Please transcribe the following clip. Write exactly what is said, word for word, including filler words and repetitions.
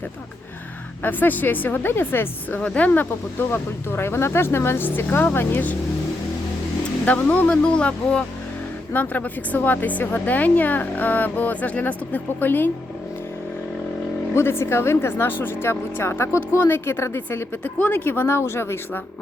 Так. А все, що є сьогодення, це сьогоденна побутова культура. І вона теж не менш цікава, ніж давно минула, бо нам треба фіксувати сьогодення, е, бо це ж для наступних поколінь буде цікавинка з нашого життя буття. Так от коники, традиція ліпити коники, вона вже вийшла.